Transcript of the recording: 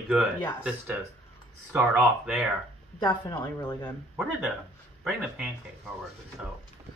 Good. Yes. Just to start off there. Definitely really good. Where did the bring the pancake over? So.